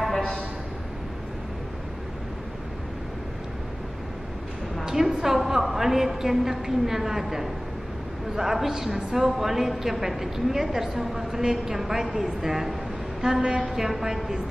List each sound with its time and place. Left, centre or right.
4.8 s a woman's voice: centre
13.2 s a woman's voice: centre